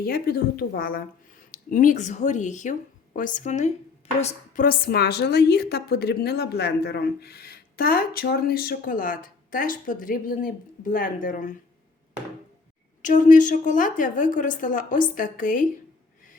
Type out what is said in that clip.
Я підготувала мікс горіхів, ось вони, просмажила їх та подрібнила блендером. Та чорний шоколад, теж подріблений блендером. Чорний шоколад я використала ось такий.